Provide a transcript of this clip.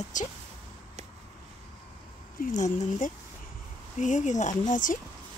났지? 여기 났는데? 왜 여기는 안 나지?